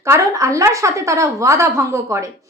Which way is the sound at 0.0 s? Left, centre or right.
Right.